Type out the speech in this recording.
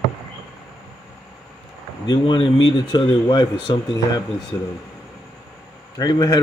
They wanted me to tell their wife if something happens to them. I even had